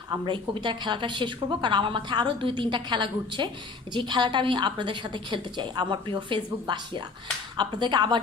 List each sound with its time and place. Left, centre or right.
0.1 s a woman's voice: centre